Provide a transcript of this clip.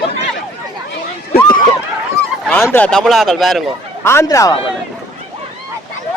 ஆந்திரா தமிழாக்கள் பாருங்க. ஆந்திராவா?